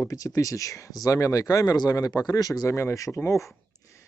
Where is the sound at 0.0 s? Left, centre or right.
Left.